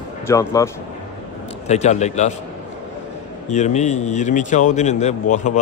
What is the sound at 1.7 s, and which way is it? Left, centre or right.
Speech, centre.